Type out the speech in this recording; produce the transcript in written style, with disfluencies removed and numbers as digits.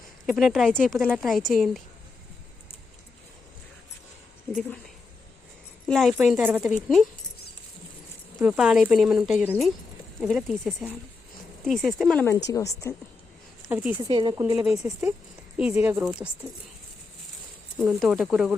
ఎప్పుడైనా ట్రై చేయకపోతే అలా ట్రై చేయండి. ఇదిగోండి, ఇలా అయిపోయిన తర్వాత వీటిని ఇప్పుడు పాడైపోయిన ఏమైనా ఉంటాయి చూడండి, అవి ఇలా తీసేసేయాలి. తీసేస్తే మళ్ళీ మంచిగా వస్తుంది. అవి తీసేసి ఏదైనా కుండీలో వేసేస్తే ఈజీగా గ్రోత్ వస్తుంది. ఇంకో తోటకూర కూడా.